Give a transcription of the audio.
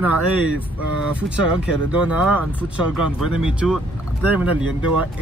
Na ei futsal an khel leh dawn a, an futsal ground vawiin ami chu tlemin a lian deuh a.